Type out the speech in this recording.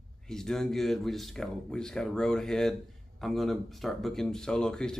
He's doing good. We just got a road ahead. I'm gonna start booking solo acoustic.